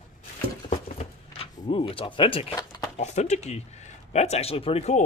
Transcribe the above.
Ooh, it's authentic. Authentic-y. That's actually pretty cool.